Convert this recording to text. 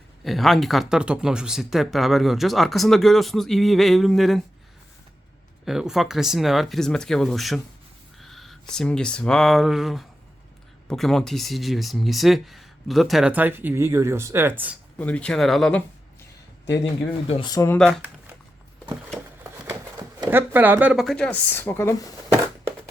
Hangi kartlar toplamış bu sette hep beraber göreceğiz. Arkasında görüyorsunuz Eevee ve evrimlerin ufak resimler var. Prismatic Evolution simgesi var. Pokemon TCG ve simgesi. Bu da Tera Type Eevee'yi görüyoruz. Evet. Bunu bir kenara alalım. Dediğim gibi videonun sonunda hep beraber bakacağız. Bakalım.